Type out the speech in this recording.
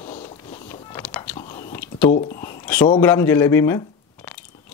तो 100 ग्राम जलेबी में।